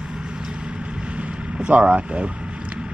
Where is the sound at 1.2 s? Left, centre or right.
Right.